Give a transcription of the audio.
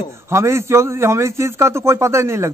हमें इस चीज़ का तो कोई पता ही नहीं लगता।